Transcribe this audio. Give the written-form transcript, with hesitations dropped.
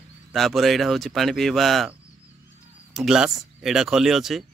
ତାପରେ ଏଇଟା ହେଉଛି ପାଣି ପିଇବା ଗ୍ଲାସ୍, ଏଇଟା ଖୋଲି ଅଛି।